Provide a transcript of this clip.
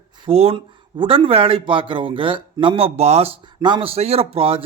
Phone, உடன் வேலை பார்க்குறவங்க, நம்ம பாஸ், நாம் செய்கிற ப்ராஜெக்ட்.